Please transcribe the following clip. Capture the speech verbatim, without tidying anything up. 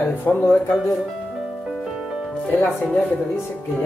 El fondo del caldero es la señal que te dice que ya.